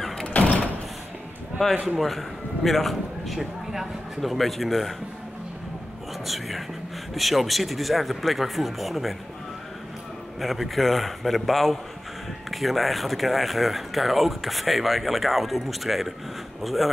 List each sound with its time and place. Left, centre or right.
0.3 s door: left
2.0 s a man's voice: centre
3.3 s speech: centre
6.2 s speech: centre
10.4 s speech: centre